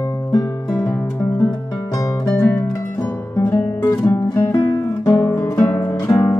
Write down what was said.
(no speech)